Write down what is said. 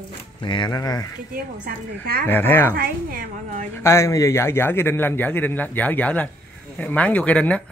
Nè nó Cái chiếu màu xanh thì khá nè, thấy không? Thấy nha mọi người. Ê, bây giờ dở cái đinh lên, dở cái đinh lên, dở lên. Máng vô cái đinh á.